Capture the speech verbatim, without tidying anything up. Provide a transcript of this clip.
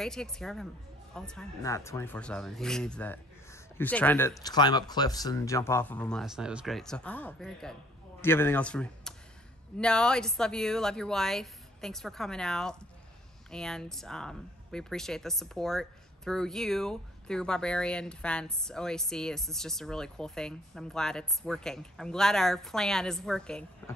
Takes care of him all the time. Not twenty-four seven. He needs that. He was trying to climb up cliffs and jump off of them last night. It was great. So, oh, very good. Do you have anything else for me? No, I just love you. Love your wife. Thanks for coming out. And um, we appreciate the support through you, through Barbarian Defense, O A C. This is just a really cool thing. I'm glad it's working. I'm glad our plan is working.